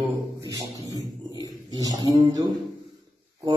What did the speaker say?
Vestindo com.